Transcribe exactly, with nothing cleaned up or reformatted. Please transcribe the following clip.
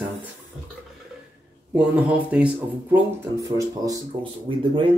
One and a half days of growth, and first pass goes with the grain.